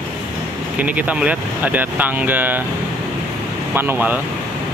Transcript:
Kini kita melihat ada tangga manual.